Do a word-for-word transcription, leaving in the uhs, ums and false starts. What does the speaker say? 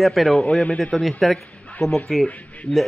Pero obviamente Tony Stark como que